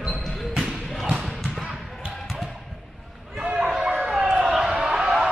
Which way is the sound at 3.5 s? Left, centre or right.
Centre.